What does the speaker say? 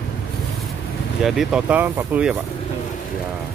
Jadi total 40 ya, Pak? Ya.